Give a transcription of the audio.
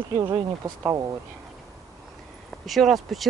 Ли уже не по столовой. Еще раз подчеркну.